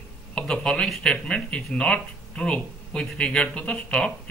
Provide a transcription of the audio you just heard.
Of the following statement is not true with regard to the stop.